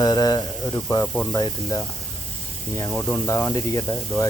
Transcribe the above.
വേറെ ഒരു കുഴപ്പമുണ്ടായിട്ടില്ല. ഇനി അങ്ങോട്ടും ഉണ്ടാവാണ്ടിരിക്കട്ടെ, ദുആ.